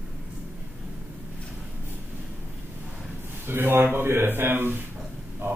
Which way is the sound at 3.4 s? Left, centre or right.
Right.